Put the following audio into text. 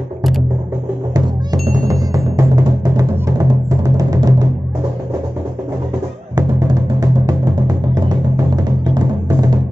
(no speech)